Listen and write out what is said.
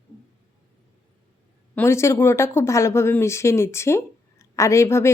মরিচের গুঁড়োটা খুব ভালোভাবে মিশিয়ে নিচ্ছি। আর এইভাবে।